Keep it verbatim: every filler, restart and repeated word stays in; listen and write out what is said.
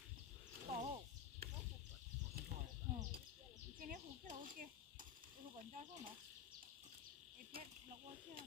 Ồ. Ừ. Cái này hú cái là ok. Hú vẫn cho số nó. Cái là ok.